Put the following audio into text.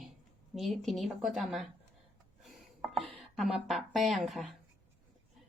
นี่ทีนี้เราก็จะมา เอามาปะแป้งค่ะ